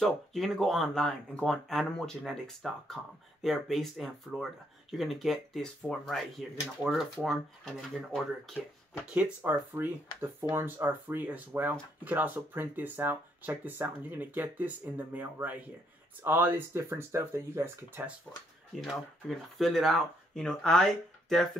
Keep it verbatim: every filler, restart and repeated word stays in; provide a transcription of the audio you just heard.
So you're gonna go online and go on animal genetics dot com. They are based in Florida. You're gonna get this form right here. You're gonna order a form and then you're gonna order a kit. The kits are free. The forms are free as well. You can also print this out, check this out, and you're gonna get this in the mail right here. It's all this different stuff that you guys could test for. You know, you're gonna fill it out. You know, I definitely